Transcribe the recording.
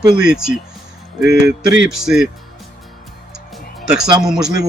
Пилиці, трипси. Так само, можливо,